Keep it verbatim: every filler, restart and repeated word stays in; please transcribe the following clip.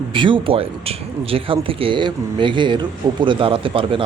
View point, যেখান থেকে মেঘের উপরে দাঁড়াতে পারবেন।